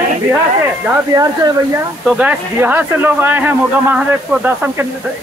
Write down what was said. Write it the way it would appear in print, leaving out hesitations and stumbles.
बिहार से? यहाँ बिहार से है भैया। तो गाइस बिहार से लोग आए हैं मुर्गा महादेव को दर्शन।